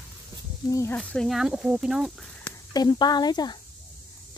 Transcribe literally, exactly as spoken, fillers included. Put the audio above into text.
นี่ค่ะ สวยงาม โอ้โห พี่น้อง เต็มป่าเลยจ้ะ